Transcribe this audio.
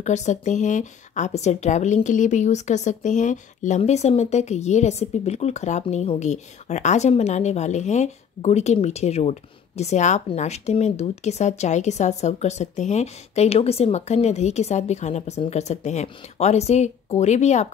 कर सकते हैं, आप इसे ट्रैवलिंग के लिए भी यूज़ कर सकते हैं। लंबे समय तक ये रेसिपी बिल्कुल ख़राब नहीं होगी। और आज हम बनाने वाले हैं गुड़ के मीठे रोट, जिसे आप नाश्ते में दूध के साथ, चाय के साथ सर्व कर सकते हैं। कई लोग इसे मक्खन या दही के साथ भी खाना पसंद कर सकते हैं और इसे कोरे भी आप।